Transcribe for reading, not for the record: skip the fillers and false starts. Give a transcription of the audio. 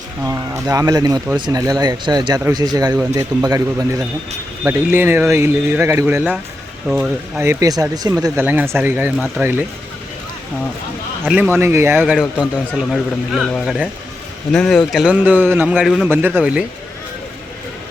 ಅದು ಆಮೇಲೆ ನಿಮಗೆ ತೋರಿಸ್ತೀನಿ. ಅಲ್ಲೆಲ್ಲ ಎಕ್ಸ್ಟ್ರಾ ಜಾತ್ರಾ ವಿಶೇಷ ಗಾಡಿಗಳು ಅಂತ ತುಂಬ ಗಾಡಿಗಳು ಬಂದಿದ್ದಾವೆ. ಬಟ್ ಇಲ್ಲಿ ಏನಿರೋದು, ಇಲ್ಲಿ ಇರೋ ಗಾಡಿಗಳೆಲ್ಲ APSRTC ಮತ್ತು ತೆಲಂಗಾಣ ಸಾರಿಗೆ ಗಾಡಿ ಮಾತ್ರ ಇಲ್ಲಿ. ಅರ್ಲಿ ಮಾರ್ನಿಂಗ್ ಯಾವ ಗಾಡಿ ಹೋಗ್ತಾವೆ ಅಂತ ಒಂದ್ಸಲ ನೋಡಿಬಿಡೋಣ. ಇಲ್ಲೆಲ್ಲ ಒಳಗಡೆ ಒಂದೊಂದು ಕೆಲವೊಂದು ನಮ್ಮ ಗಾಡಿಗಳು ಬಂದಿರ್ತಾವೆ ಇಲ್ಲಿ.